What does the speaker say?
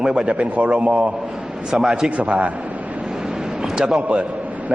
ไม่ว่าจะเป็นครม.สมาชิกสภา จะต้องเปิด